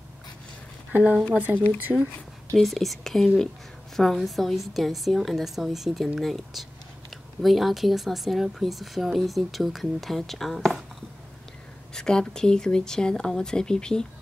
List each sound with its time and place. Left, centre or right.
1.5 s speech: right
1.9 s speech: centre
2.5 s speech: centre
11.9 s speech: centre